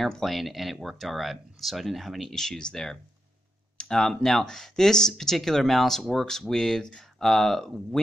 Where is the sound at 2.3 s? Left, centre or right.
Centre.